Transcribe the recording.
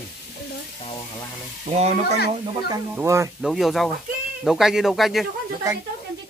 Đúng rồi, nấu canh thôi, nấu bát canh thôi. Đúng rồi, nấu nhiều rau vào. Nấu canh đi, nấu canh đi. Nấu canh.